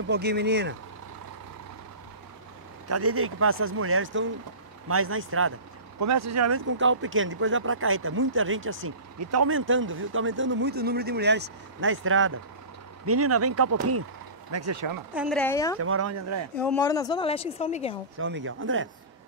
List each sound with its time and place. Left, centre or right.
0.1 s speech: right
2.9 s speech: right
5.9 s speech: right
15.1 s speech: centre
15.8 s speech: right
16.5 s a woman's voice: centre
18.2 s speech: right